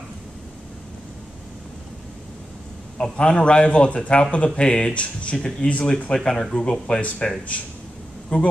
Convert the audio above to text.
Upon arrival at the top of the page, she could easily click on her Google Place page. Google